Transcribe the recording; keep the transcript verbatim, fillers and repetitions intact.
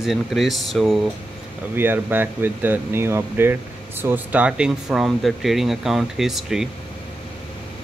Increased, so we are back with the new update. So starting from the trading account history.